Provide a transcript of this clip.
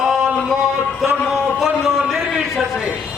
দল, মত, ধর্ম, বর্ণ নির্বিশেষে।